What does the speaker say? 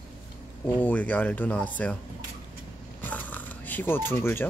오, 여기 알도 나왔어요. 희고 둥글죠?